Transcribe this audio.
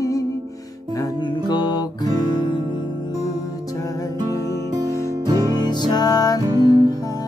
นั่นก็คือ ใจ ที่ฉันให้